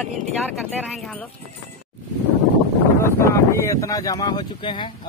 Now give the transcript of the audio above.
इंतजार करते रहेंगे हम लोग। दोस्तों अभी इतना जमा हो चुके हैं।